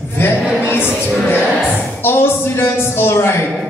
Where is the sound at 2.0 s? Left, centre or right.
Left.